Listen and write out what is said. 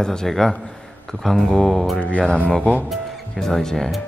그래서 제가 그 광고를 위한 안무고, 그래서 이제.